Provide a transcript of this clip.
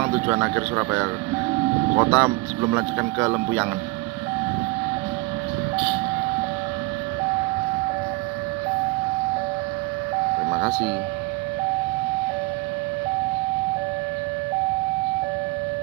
Tujuan akhir Surabaya Kota sebelum melanjutkan ke Lempuyangan. Terima kasih.